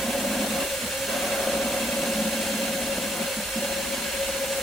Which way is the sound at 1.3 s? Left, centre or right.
Centre.